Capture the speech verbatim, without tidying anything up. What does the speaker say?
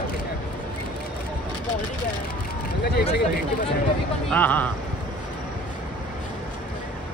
हाँ हाँ।